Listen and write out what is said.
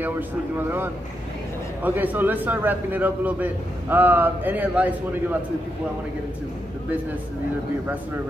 Yeah, we're Ultimo Dragon. Okay, so let's start wrapping it up a little bit. Any advice you want to give out to the people that want to get into the business, either be a wrestler,